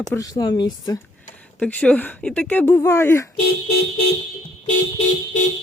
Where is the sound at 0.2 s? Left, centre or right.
Left.